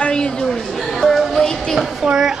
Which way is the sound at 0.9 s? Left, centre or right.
Centre.